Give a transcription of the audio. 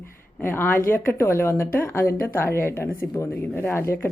ആലിയക്കെട്ട് പോലെ വന്നിട്ട് അതിന്റെ താഴെയായിട്ടാണ് സിബ് വന്നിരിക്കുന്നത്. ഒരു ആലിയക്കെട്ട്.